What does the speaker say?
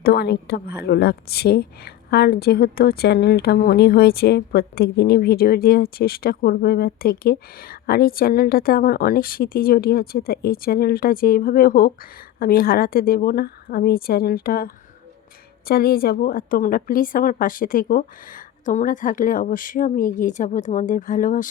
তো অনেকটা ভালো লাগছে। আর যেহেতু চ্যানেলটা মনে হয়েছে, প্রত্যেক দিনই ভিডিও দেওয়ার চেষ্টা করবো এবার থেকে। আর এই চ্যানেলটাতে আমার অনেক স্মৃতি জড়িয়ে আছে, তাই এই চ্যানেলটা যেইভাবে হোক আমি হারাতে দেব না। আমি এই চ্যানেলটা চালিয়ে যাব। আর তোমরা প্লিজ আমার পাশে থেকো, তোমরা থাকলে অবশ্যই আমি এগিয়ে যাব। তোমাদের ভালোবাসা।